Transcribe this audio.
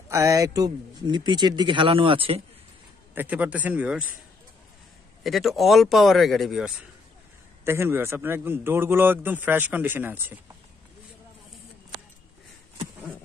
একটু পিচের দিকে হেলানো আছে, দেখতে পারতেছেন ভিউয়ার্স। এটা একটু অল পাওয়ারের গাড়ি ভিউয়ার্স। দেখেন ভিউয়ার্স, আপনার একদম ডোরগুলো একদম ফ্রেশ কন্ডিশনে আছে।